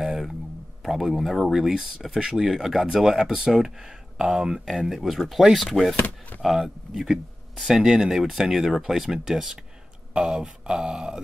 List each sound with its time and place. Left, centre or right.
0.0 s a sound: centre
0.8 s speech: centre
5.9 s speech: left
6.4 s speech: centre